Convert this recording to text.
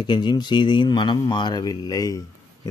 கெஞ்சியும் சீதையின் மனம் மாறவில்லை.